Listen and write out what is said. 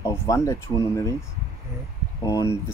Auf Wandertouren unterwegs. Und wir